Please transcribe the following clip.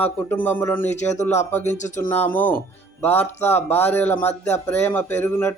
కుటుంబములను నీ చేతుల్లో అప్పగించుచున్నాము. భర్త భార్యల మధ్య ప్రేమ పెరిగినట్టు.